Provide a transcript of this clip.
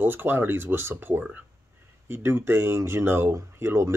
Those qualities with support. He do things, you know, he a little.